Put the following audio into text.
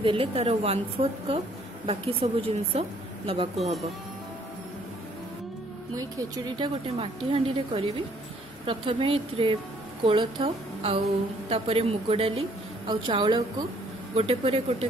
ଦେଲେ ତାର 1/4 କପ୍ ବାକି ସବୁ ଜିନିଷ ନେବାକୁ ହେବ। ମୁଁ ଏଇ ଖେଚୁଡ଼ିଟା ଗୋଟେ ମାଟି ହାଣ୍ଡିରେ କରିବି। ପ୍ରଥମେ ଏଥିରେ କୋଳଥ ଆଉ ତାପରେ ମୁଗ ଡାଲି ଆଉ ଚାଉଳକୁ ଗୋଟେ ପରେ ଗୋଟେ।